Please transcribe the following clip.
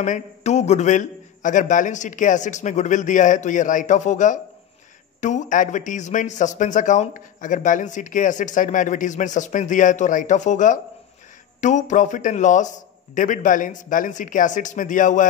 में to goodwill, अगर balance sheet के एसेट्स में गुडविल दिया है तो ये राइट ऑफ होगा। To advertisement suspense account, अगर बैलेंस शीट के एसेट साइड में एडवर्टीजमेंट सस्पेंस दिया है तो राइट ऑफ होगा। To profit and loss debit balance, balance sheet के एसेट्स में दिया हुआ।